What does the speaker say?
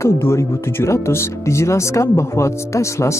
2700 dijelaskan bahwa Tesla.